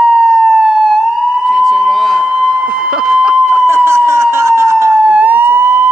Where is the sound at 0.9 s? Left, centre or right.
Centre.